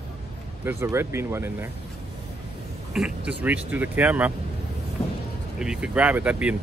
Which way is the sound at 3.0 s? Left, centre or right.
Centre.